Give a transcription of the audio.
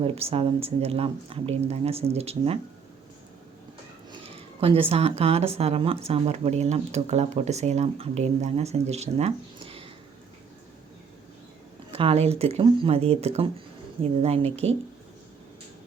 பருப்பு சாதம் செஞ்சிடலாம் அப்படின்னு தாங்க செஞ்சிட்ருந்தேன். கொஞ்சம் காரசாரமாக சாம்பார் பொடியெல்லாம் தூக்கலாக போட்டு செய்யலாம் அப்படின்னு தாங்க செஞ்சிட்ருந்தேன். காலையிலத்துக்கும் மதியத்துக்கும் இதுதான் இன்றைக்கி.